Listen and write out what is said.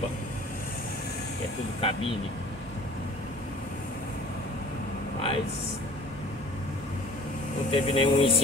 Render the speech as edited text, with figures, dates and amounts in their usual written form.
É tudo cabine. Mas não teve nenhum incidente.